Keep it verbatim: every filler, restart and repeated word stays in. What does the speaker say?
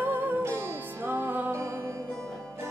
Снова.